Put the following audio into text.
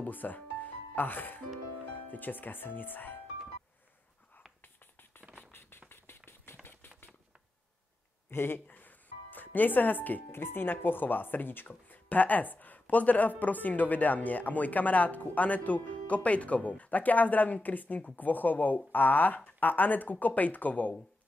Autobuse. Ach, ty české silnice. Měj se hezky, Kristýna Kvochová, srdíčko. PS. Pozdrav prosím do videa mě a moji kamarádku Anetu Kopejtkovou. Tak já zdravím Kristýnku Kvochovou a Anetku Kopejtkovou.